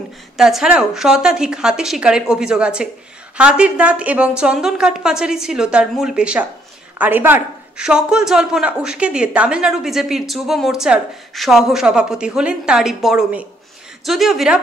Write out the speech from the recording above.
তাছাড়াও শতাধিক হাতি শিকারের অভিযোগ আছে। হাতির দাঁত এবং চন্দন কাঠ পাচারই ছিল তার মূল পেশা। আর এবার সকল জল্পনা উস্কে দিয়ে তামিলনাড়ু বিজেপির যুব মোর্চার সহ সভাপতি হলেন তারই বড় মেয়ে। যদিও।